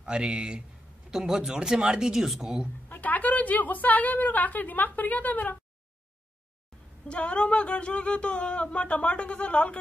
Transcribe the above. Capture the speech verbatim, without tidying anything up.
अरे तुम बहुत जोर से मार दीजिए उसको। क्या करूं जी, गुस्सा आ गया मेरे को, आखिर दिमाग फिर गया था मेरा। जा रहा हूँ मैं घर छोड़ के, तो मैं टमाटर के साथ लाल।